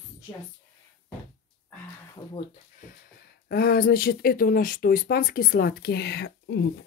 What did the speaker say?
Сейчас. Вот. Значит, это у нас что? Испанский сладкий.